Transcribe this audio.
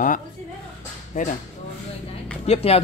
Đó. Hết rồi. Tiếp theo.